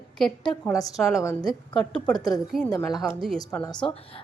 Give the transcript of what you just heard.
கெட்ட கொலஸ்ட்ராலை வந்து கட்டுப்படுத்துறதுக்கு இந்த மிளகா வந்து யூஸ் பண்ணலாம். ஸோ.